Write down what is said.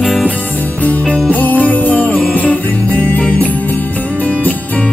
For loving me.